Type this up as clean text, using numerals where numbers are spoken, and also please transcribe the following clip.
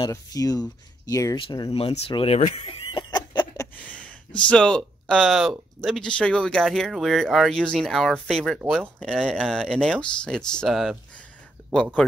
A few years or months or whatever. So let me just show you what we got here. We are using our favorite oil, Eneos. It's well, according